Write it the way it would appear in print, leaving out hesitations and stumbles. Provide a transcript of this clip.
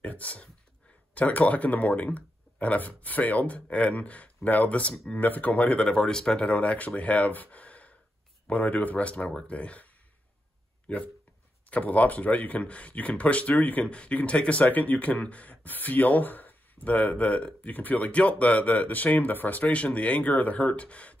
It's 10 o'clock in the morning and I've failed. And now this mythical money that I've already spent, I don't actually have. What do I do with the rest of my workday? You have a couple of options, right? You can push through. You can take a second. You can feel the guilt, the shame, the frustration, the anger, the hurt,